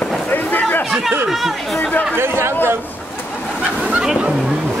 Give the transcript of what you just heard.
Deze auto.